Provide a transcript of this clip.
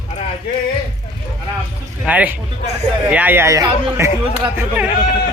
अरे या या या. दिवस रात्र बघत.